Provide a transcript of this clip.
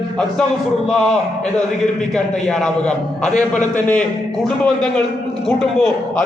അസ്തഗ്ഫിറുല്ലാഹ് എന്ന് അധികരിപ്പിക്കാൻ തയ്യാറാവുക. അതേപോലെ തന്നെ കുടുംബ ബന്ധങ്ങൾ കൂട്ടുമ്പോൾ.